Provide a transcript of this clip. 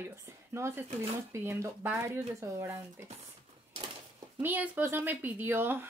Nos estuvimos pidiendo varios desodorantes. Mi esposo me pidió